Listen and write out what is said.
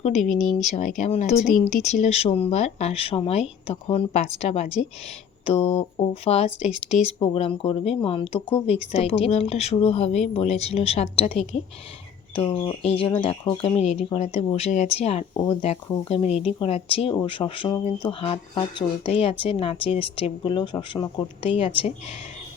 Good evening, সবাই কেমন আছো? তো দিনটি ছিল সোমবার আর সময় তখন 5টা বাজে। তো ও first stage programme করবে, মম তো খুব এক্সাইটেড। প্রোগ্রামটা শুরু হবে বলেছিল 7টা থেকে। তো এই জন্য দেখো ওকে আমি রেডি করাতে বসে গেছি। আর ও দেখো ওকে আমি রেডি করাচ্ছি, ও সবসময় কিন্তু হাত পা চলতেই আছে, নাচের স্টেপগুলো সবসময় করতেই আছে।